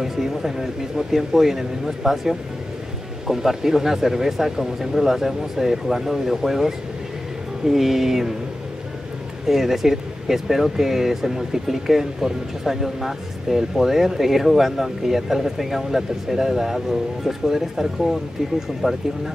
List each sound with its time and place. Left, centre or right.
0.0 s speech: centre
9.5 s speech: centre